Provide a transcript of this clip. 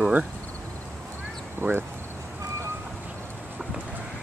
With.